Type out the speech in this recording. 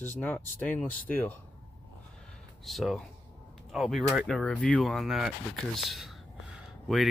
Is not stainless steel. So I'll be writing a review on that because waiting.